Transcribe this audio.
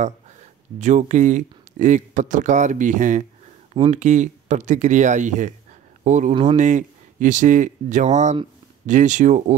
जो कि एक पत्रकार भी हैं, उनकी प्रतिक्रिया आई है और उन्होंने इसे जवान जेसीओ।